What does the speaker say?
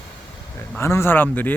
많은 사람들이.